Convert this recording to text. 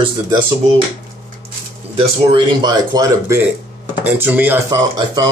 The decibel rating by quite a bit, and to me, I found